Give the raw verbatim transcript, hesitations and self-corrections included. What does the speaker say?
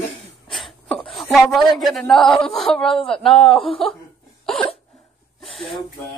My brother getting up. My brother's like, no. Step back.